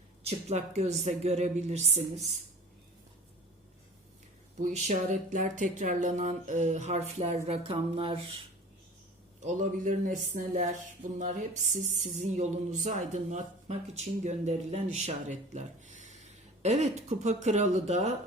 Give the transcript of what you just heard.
Çıplak gözle görebilirsiniz. Bu işaretler tekrarlanan harfler, rakamlar olabilir, nesneler. Bunlar hepsi sizin yolunuzu aydınlatmak için gönderilen işaretler. Evet, Kupa Kralı da.